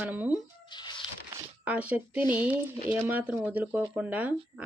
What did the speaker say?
మనము ఆ శక్తిని ఏమాత్రం వదులుకోకుండా.